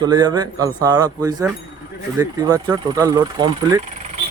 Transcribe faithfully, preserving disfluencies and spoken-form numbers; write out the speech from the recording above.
চলে যাবে কাল সারা রাত পজিশন। তো দেখতেই পাচ্ছ, total load complete.